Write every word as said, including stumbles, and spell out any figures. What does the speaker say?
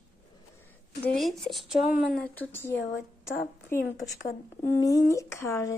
Дивіться, що в мене тут є. Ось та пімпочка. Мені кажеться.